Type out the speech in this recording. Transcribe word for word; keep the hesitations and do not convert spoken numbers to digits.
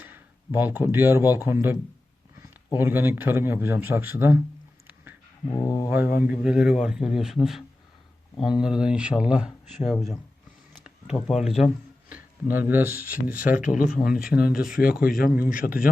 Balkon, diğer balkonda organik tarım yapacağım saksıda. Bu hayvan gübreleri var görüyorsunuz. Onları da inşallah şey yapacağım. Toparlayacağım. Bunlar biraz şimdi sert olur. Onun için önce suya koyacağım, yumuşatacağım.